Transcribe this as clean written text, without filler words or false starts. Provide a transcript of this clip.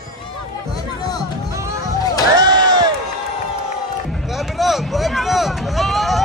Clap it up, clap it up, clap it up.